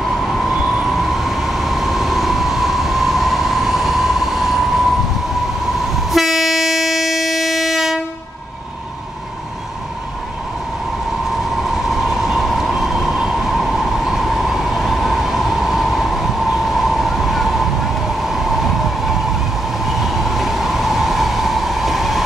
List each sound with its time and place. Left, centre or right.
0.2 s train: centre
5.9 s train: centre
11.9 s train: centre